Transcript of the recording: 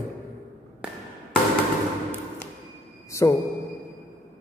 So.